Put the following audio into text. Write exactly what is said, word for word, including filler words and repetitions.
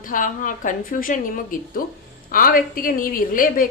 Confusion ನಿಮಗಿತ್ತು. ಆ ವ್ಯಕ್ತಿಗೆ ನೀವು ಇರಲೇಬೇಕು.